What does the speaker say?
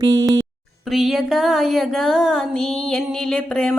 പ്രിയ ഗായക നീ എന്നിലെ പ്രേമ.